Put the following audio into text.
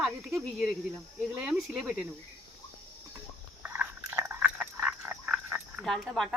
আগে থেকে ভিজিয়ে রেখেছিলাম, এগুলোই আমি শিলে বেটে নেব। ডালটা বাটা।